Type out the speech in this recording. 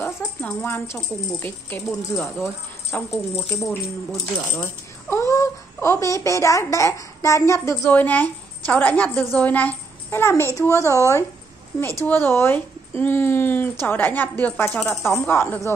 Rất là ngoan trong cùng một cái bồn rửa rồi, trong cùng một cái bồn rửa rồi. Ô, ô bé đã nhặt được rồi này, cháu đã nhặt được rồi này. Thế là mẹ thua rồi, mẹ thua rồi. Cháu đã nhặt được và cháu đã tóm gọn được rồi.